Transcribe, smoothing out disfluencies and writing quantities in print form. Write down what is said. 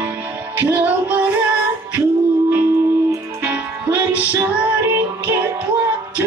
Kepadaku, beri sedikit waktu.